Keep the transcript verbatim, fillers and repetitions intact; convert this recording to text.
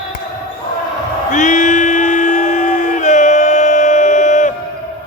Fine!